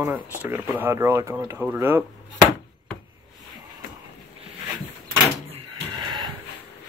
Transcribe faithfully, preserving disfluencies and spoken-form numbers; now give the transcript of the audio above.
On it. Still gotta put a hydraulic on it to hold it up.